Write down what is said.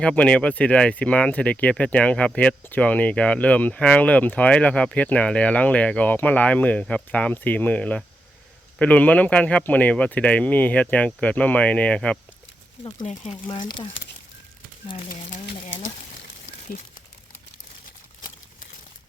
ครับ มื้อนี้ว่าสิได้สิมานสิได้เก็บเห็ดหยังครับ เห็ดช่วงนี้ก็เริ่มห่างเริ่มถอยแล้วครับ เห็ดหน้าแหล่หลังแหล่ก็ออกมาหลายมื้อครับ 3-4 มื้อแล้ว ไปลุ้นเบิ่งนำกันครับ มื้อนี้ว่าสิได้มีเห็ดหยังเกิดมาใหม่แน่ครับ ดอกแรกแหกมานจ้ะ หน้าแหล่หลังแหล่เนาะ พี่